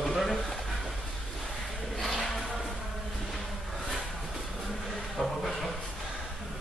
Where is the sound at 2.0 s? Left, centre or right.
Centre.